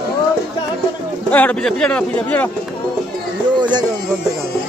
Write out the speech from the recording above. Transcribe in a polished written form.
ए हट, पीछे पीछे पीछे पीछे। यो।